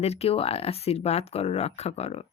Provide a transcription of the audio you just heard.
তাদেরকেও আশীর্বাদ করো, রক্ষা করো।